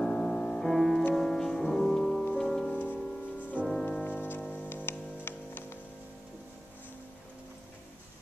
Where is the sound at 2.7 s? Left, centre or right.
Left.